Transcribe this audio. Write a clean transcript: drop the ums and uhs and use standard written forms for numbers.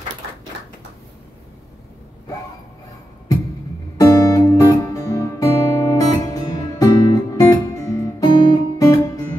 (no speech)